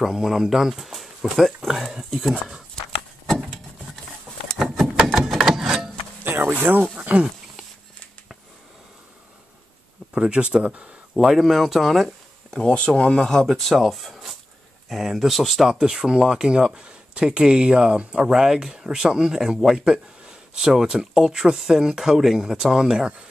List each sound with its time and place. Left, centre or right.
0.0 s speech: centre
4.7 s a sound: centre
6.2 s a sound: right
10.1 s speech: centre
11.1 s speech: centre
12.4 s speech: centre
12.8 s speech: left; by 15.7 s centre
15.7 s speech: centre